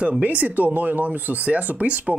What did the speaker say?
Também se tornou um enorme sucesso, principalmente